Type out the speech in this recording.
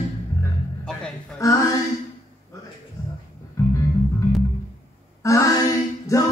Ok. I don't.